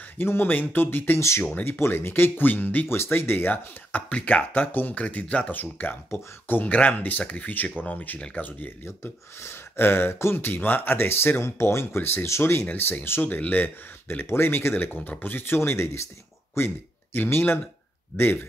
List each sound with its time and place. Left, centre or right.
0.2 s speech: left
8.8 s speech: left
14.2 s speech: left
14.8 s speech: left